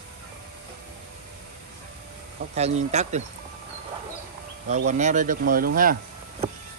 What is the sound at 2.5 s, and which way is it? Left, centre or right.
Speech, centre.